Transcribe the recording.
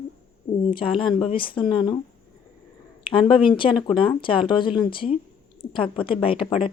చాలా అనుభవిస్తున్నాను, అనుభవించాను కూడా చాలా రోజుల నుంచి. కాకపోతే.